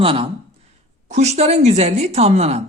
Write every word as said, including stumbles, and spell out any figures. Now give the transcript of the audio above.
Kuşların güzelliği tamlanan.